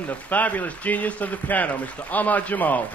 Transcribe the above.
The fabulous genius of the piano, Mr. Ahmad Jamal.